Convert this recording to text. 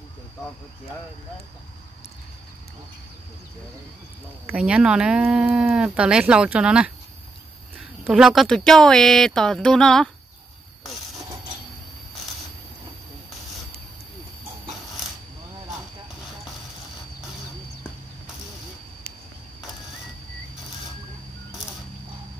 Cái nhá nó nữa, tao lấy lâu cho nó nè. Tụi lâu có tụi chơi tao tu nó.